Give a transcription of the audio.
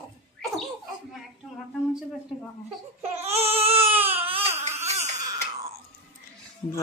একটা মাথা মুছবো, একটা গা।